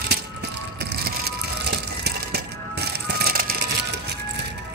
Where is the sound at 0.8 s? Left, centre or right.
Right.